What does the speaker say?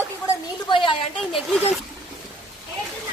కూడా నీళ్లు పోయాయి. అంటే ఈ నెగ్లిజెన్స్.